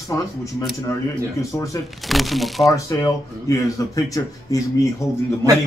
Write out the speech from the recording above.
Funds, which you mentioned earlier, you can source it. It was from a car sale. Here's the picture. Here's me holding the money.